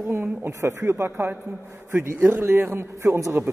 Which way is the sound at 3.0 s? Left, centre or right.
Right.